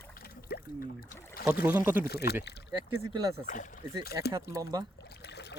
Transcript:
কত ওজন কতটুকু এই যে? 1 কেজি প্লাস আছে। এই যে এক হাত লম্বা।